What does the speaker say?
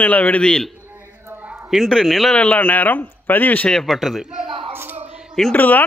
நிலா விடுதியில் இன்று நிழலில்லா நேரம் பதிவு செய்யப்பட்டது. இன்றுதான்.